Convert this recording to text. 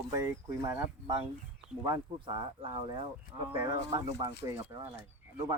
ผมไปคุยมานะครับ บางหมู่บ้านพูดภาษาลาวแล้วก็แปลว่าบ้านดงบังตัวเองอะแปลว่าอะไรดงบัง